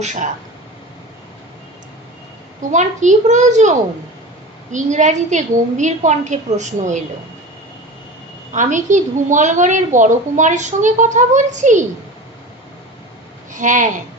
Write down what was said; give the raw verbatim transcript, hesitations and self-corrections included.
পোশাক। তোমার কি প্রয়োজন? ইংরাজিতে গম্ভীর কণ্ঠে প্রশ্ন এলো। আমি কি ধুমলগড়ের বড় কুমারের সঙ্গে কথা বলছি? হ্যাঁ।